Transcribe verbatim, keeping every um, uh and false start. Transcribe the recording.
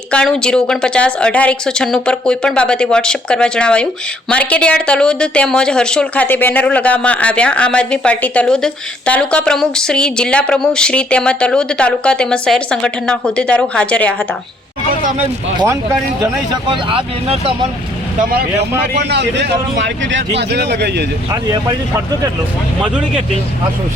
એકાણું જીરો ઓગણપચાસ અઢાર એકસો છન્નું પર કોઈપણ બાબતે વોટ્સએપ કરવા જણાવાયું. માર્કેટયાર્ડ તલોદ તેમજ હરસોલ ખાતે બેનરો લગાવવામાં આવ્યા. આમ આદમી પાર્ટી તલોદ તાલુકા પ્રમુખ શ્રી, જિલ્લા પ્રમુખ શ્રી તેમજ તલોદ તાલુકા તેમજ શહેર સંગઠનના હોદ્દેદારો હાજર રહ્યા હતા. પર તમે ફોન કરીને જણાવી શકો છો. આ બેનર તમને તમારા ગામમાં પણ આવશે અને માર્કેટ યાર્ડ પાસે લગાવીએ છીએ. આ વેપારીનો ખર્ચો કેટલો, મજૂરી કેટલી?